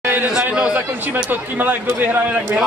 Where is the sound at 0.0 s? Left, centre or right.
Right.